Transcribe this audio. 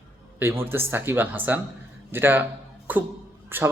এই মুহূর্তে সাকিব আল হাসান, যেটা খুব।